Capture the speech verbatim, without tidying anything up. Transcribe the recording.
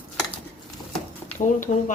થોડું થોડું.